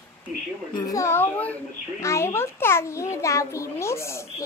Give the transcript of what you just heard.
So, I will tell you that we miss.